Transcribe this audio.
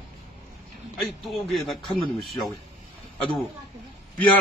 ꯑꯩ ꯇꯣꯛꯑꯒꯦꯅ ꯈꯟꯕ ꯅꯨꯃꯤꯠꯁꯨ ꯌꯥꯎꯏ꯫ ꯑꯗꯨꯕꯨ PR